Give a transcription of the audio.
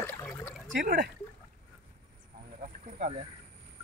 चील उडे. रस्ते काले.